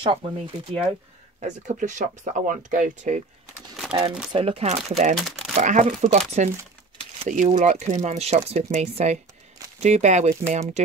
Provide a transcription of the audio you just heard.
Shop with me video. There's a couple of shops that I want to go to, so look out for them. But I haven't forgotten that you all like coming around the shops with me, so do bear with me. I'm doing.